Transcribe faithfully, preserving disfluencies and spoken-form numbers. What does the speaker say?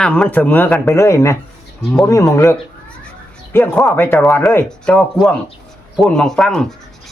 ำมันเสมอกันไปเลยไหมบ่มีหมองเลิก เพียงข้อไปตลอดเลย แต่ว่ากว้างพูนหมองฟัง